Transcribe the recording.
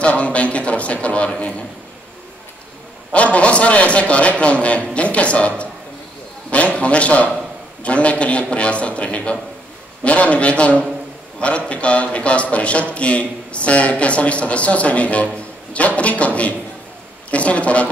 हम बैंक की तरफ से करवा रहे हैं। और बहुत सारे ऐसे कार्यक्रम हैं जिनके साथ बैंक हमेशा जुड़ने के लिए प्रयासरत रहेगा। मेरा निवेदन भारत विकास परिषद के सभी सदस्यों से भी है, जब भी कभी किसी भी तरह।